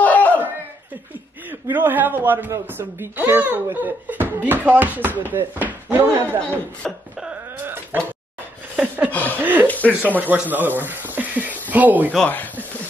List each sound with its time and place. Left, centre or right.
0.0 s a sound: centre
1.5 s speech: right
6.8 s throat clearing: centre
7.6 s a sound: right
9.1 s speech: left
9.4 s speech: right
9.7 s speech: centre
10.2 s speech: right
12.3 s speech: left